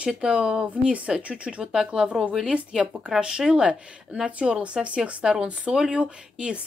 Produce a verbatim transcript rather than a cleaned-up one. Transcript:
Значит, вниз чуть-чуть вот так лавровый лист я покрошила, натерла со всех сторон солью и